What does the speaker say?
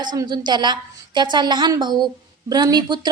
समजून त्याला त्याचा लहान भाऊ ब्रह्मपुत्र.